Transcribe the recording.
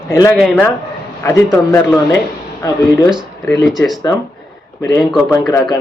ఎలాగైనా అతి తొందరలోనే ఆ వీడియోస్ రిలీజ్ చేస్తాం. మీరు ఏం కోపానికి రాకండి.